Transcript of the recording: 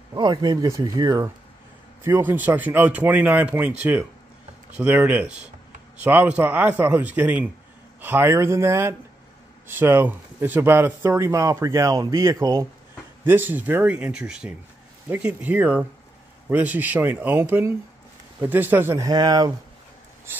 Oh, I can maybe go through here. Fuel consumption, oh, 29.2. So there it is. So I thought I was getting higher than that. So it's about a 30 mile per gallon vehicle. This is very interesting. Look at here where this is showing open, but this doesn't have